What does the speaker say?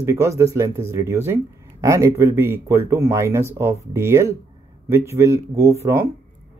Because this length is reducing, and it will be equal to minus of dl, which will go from